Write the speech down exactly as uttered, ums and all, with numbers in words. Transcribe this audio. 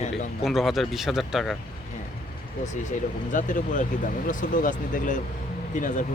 হ্যাঁ, লম্বা। পনেরো হাজার বিশ হাজার টাকা। হ্যাঁ, পঁচিশ এইরকম জাতের উপর আর কি দাম। এগুলো ছোটো গাছ নিতে গেলে তিন হাজার।